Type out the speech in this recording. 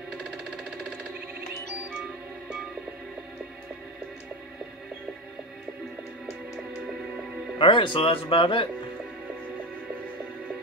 Alright, so that's about it.